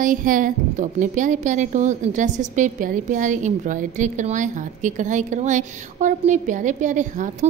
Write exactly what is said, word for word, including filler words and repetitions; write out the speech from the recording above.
है तो अपने प्यारे प्यारे ड्रेसेस पे प्यारी प्यारी एम्ब्रॉयडरी करवाएं, हाथ की कढ़ाई करवाएं और अपने प्यारे प्यारे हाथों।